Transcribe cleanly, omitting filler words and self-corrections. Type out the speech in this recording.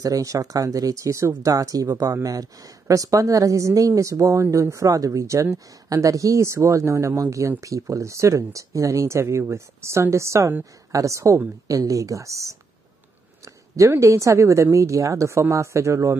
Presidential candidate Yusuf Datti Baba-Ahmed responded that his name is well known throughout the region and that he is well known among young people and students in an interview with Sunday Sun at his home in Lagos. During the interview with the media, the former federal